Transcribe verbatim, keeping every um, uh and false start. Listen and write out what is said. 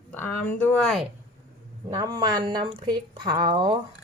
ตามด้วย น้ำมันน้ำพริกเผา